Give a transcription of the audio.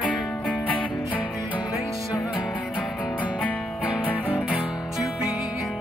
Tribulation to be.